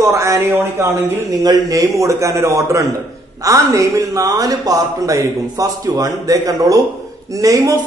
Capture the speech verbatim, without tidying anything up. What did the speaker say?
Or anionic ആണെങ്കിൽ നിങ്ങൾ name കൊടുക്കാൻ ഒരു ഓർഡർ ഉണ്ട്. ആ നെയിമിൽ നാല് പാർട്ട് ഉണ്ടായിരിക്കും. ഫസ്റ്റ് വൺ ദേ കണ്ടോളൂ, നെയിം ഓഫ്.